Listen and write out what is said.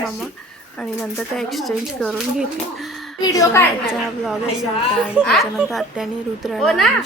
मामा आणि नंतर त्या एक्सचेंज करून घेतील. व्हिडिओ आजचा हा व्लॉग असा होता आणि त्याच्यानंतर आत्याने रुद्राला आणि